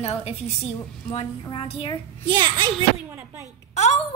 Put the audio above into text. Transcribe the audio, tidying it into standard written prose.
Know if you see one around here. Yeah, I really want a bike. Oh!